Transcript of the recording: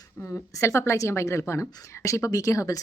Self apply ചെയ്യാൻ ഭയങ്കര എളുപ്പമാണ്. പക്ഷേ ഇപ്പോൾ BK herbals.